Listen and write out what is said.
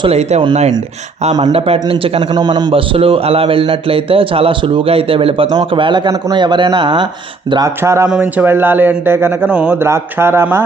అయితే ఉన్నాయండి. ఆ మండపేట నుంచి కనుకను మనం బస్సులు అలా వెళ్ళినట్లయితే చాలా సులువుగా అయితే వెళ్ళిపోతాం. ఒకవేళ కనుకను ఎవరైనా ద్రాక్షారామం నుంచి వెళ్ళాలి అంటే కనుకను ద్రాక్షారామ